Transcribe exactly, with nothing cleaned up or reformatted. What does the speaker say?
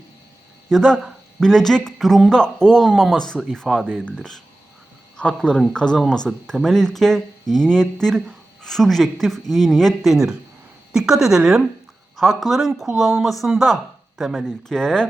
ya da bilecek durumda olmaması ifade edilir. Hakların kazanılması temel ilke iyi niyettir. Subjektif iyi niyet denir. Dikkat edelim. Hakların kullanılmasında temel ilke.